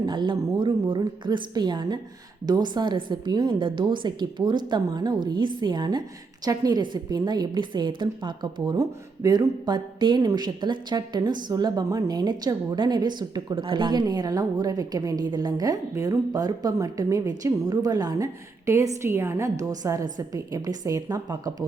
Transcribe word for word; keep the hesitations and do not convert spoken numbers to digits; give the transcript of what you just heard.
நல்ல மொறு மொறுன்னு கிறிஸ்பியான தோசா ரெசிப்பியும் இந்த தோசைக்கு பொருத்தமான ஒரு ஈஸியான சட்னி ரெசிப்பியும் தான் எப்படி செய்யறதுன்னு பார்க்க போகிறோம். வெறும் பத்தே நிமிஷத்தில் சட்டுன்னு சுலபமாக நினச்ச உடனே சுட்டு கொடுக்கலாம். அதிக நேரம்லாம் ஊற வைக்க வேண்டியது இல்லைங்க. வெறும் பருப்பை மட்டுமே வச்சு முறுவலான டேஸ்டியான தோசா ரெசிபி எப்படி செய்யறதுனா பார்க்க போகிறோம்.